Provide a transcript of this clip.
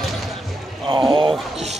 Oh.